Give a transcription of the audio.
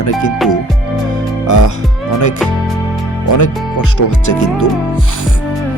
কিন্তু অনেক অনেক কষ্ট হচ্ছে কিন্তু।